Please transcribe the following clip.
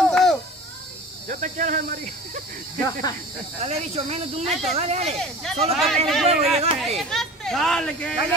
Yo te quiero, María. Dale, bicho, menos de un metro, dale, dale. Solo para que el huevo llegaste. Dale, que. Dale.